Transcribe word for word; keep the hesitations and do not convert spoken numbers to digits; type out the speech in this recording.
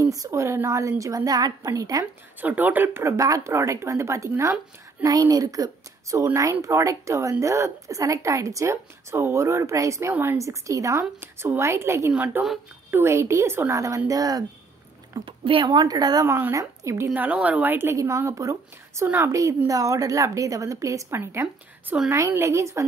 ஒரு நாலஞ்சு வந்து ஆட் பண்ணிட்டேன். So total back product வந்து பார்த்திங்கன்னா நைன் இருக்குது. So nine product வந்து செலக்ட் ஆகிடுச்சு. ஸோ ஒரு ஒரு ப்ரைஸுமே ஒன் சிக்ஸ்டி தான். So white legging மட்டும் two eighty. So நான் அதை வந்து வே வாண்டடாக தான் வாங்கினேன். எப்படி இருந்தாலும் ஒரு ஒயிட் லெகின் வாங்க போகிறோம். ஸோ நான் அப்படியே இந்த ஆர்டரில் அப்படியே இதை வந்து ப்ளேஸ் பண்ணிட்டேன். So nine leggings வந்து.